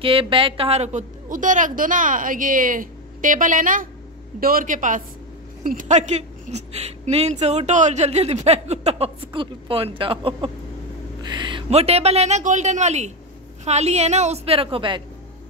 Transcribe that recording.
कि बैग कहाँ रखो, उधर रख दो ना, ये टेबल है ना डोर के पास, ताकि नींद से उठो और जल्दी जल्दी बैग उठाओ, स्कूल पहुंच जाओ। वो टेबल है ना गोल्डन वाली, खाली है ना, उस पे रखो बैग।